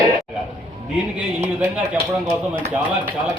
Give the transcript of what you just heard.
దీనికి ఈ విధంగా చెప్పడం కోసం మేము చాలా చాలా.